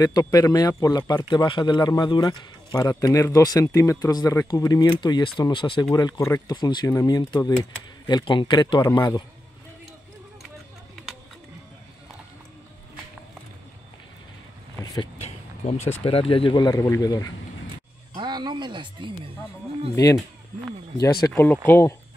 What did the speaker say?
Concreto permea por la parte baja de la armadura para tener 2 centímetros de recubrimiento y esto nos asegura el correcto funcionamiento del concreto armado. Perfecto. Vamos a esperar, ya llegó la revolvedora. Ah, no me lastimes. Bien, ya se colocó.